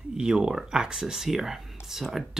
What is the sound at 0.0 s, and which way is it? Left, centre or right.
Speech, centre.